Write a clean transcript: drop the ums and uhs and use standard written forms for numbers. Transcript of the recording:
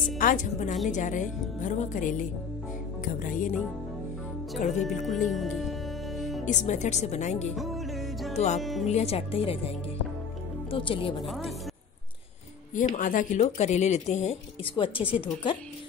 आज हम बनाने जा रहे हैं भरवा करेले। घबराइए नहीं, कड़वे बिल्कुल नहीं होंगे। इस मेथड से बनाएंगे तो आप उंगलियां चाटते ही रह जाएंगे। तो चलिए बनाते हैं। ये हम आधा किलो करेले लेते हैं। इसको अच्छे से धोकर।